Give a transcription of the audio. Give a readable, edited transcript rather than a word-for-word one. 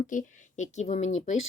Які ви мені пишете.